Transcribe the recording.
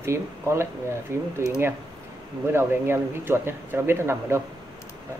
Phím có lệnh phím tùy anh em. Mới đầu thì anh em kích chuột nhé, cho nó biết nó nằm ở đâu. Đấy.